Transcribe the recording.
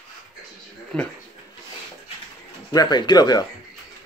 Come here. Rampage, get up here.